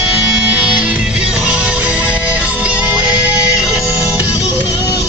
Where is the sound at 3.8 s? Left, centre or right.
Left.